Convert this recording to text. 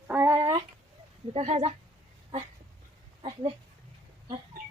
আয় আয় আয়, দুটা খাই যা, আয় আয় নে। আয়।